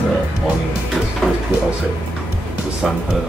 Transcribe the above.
The morning, just put outside to sun her.